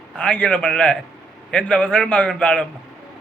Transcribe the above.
ஆங்கிலம் அல்ல, எந்த வசனமாக இருந்தாலும்.